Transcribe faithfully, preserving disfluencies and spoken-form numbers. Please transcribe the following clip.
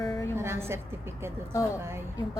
Parang Yung mga- certificate de travail. Oh, Yung.